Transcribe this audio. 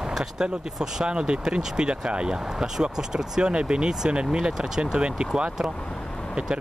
Castello di Fossano dei Principi d'Acaia. La sua costruzione ebbe inizio nel 1324 e terminò.